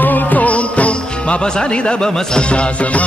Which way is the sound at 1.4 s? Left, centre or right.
Left.